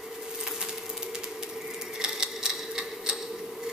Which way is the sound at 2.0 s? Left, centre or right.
Centre.